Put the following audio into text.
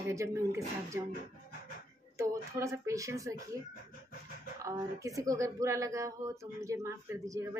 जब मैं उनके साथ जाऊँगी। तो थोड़ा सा पेशेंस रखिए और किसी को अगर बुरा लगा हो तो मुझे माफ़ कर दीजिएगा।